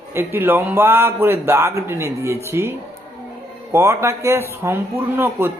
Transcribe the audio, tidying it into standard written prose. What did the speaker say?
একটি লম্বা করে দাগ টেনে দিয়েছি। কটাকে সম্পূর্ণ করতে।